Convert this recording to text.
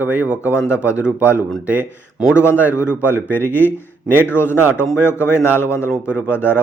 1,110 రూపాయలు ఉంటే 320 రూపాయలు పెరిగి నేటి రోజున 91,430 రూపాయల ధర.